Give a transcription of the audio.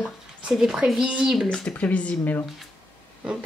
C'était prévisible. C'était prévisible, mais bon.